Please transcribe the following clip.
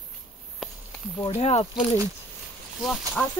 ବଢିଆ ଆପଲ ହେଇଛି। ଆସେ।